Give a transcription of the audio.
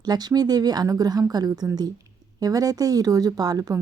లక్ష్మీదేవి అనుగ్రహం కలుగుతుంది. ఎవరైతే ఈరోజు పాలు